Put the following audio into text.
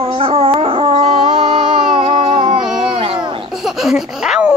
Ow.